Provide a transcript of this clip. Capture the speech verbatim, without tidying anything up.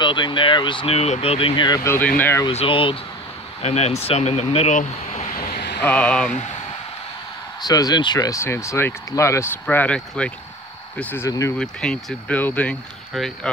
Building there was new, a building here, a building there was old, and then some in the middle. Um, so it's interesting. It's like a lot of sporadic, like this is a newly painted building, right?